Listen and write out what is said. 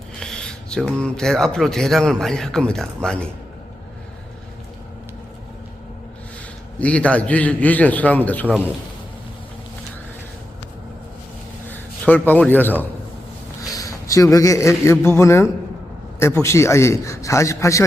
지금 앞으로 대량을 많이 할 겁니다. 많이. 이게 다 뉴질랜드 소나무입니다. 소나무. 솔방울 이어서 지금 여기 이 부분은 에폭시, 아니 48시간.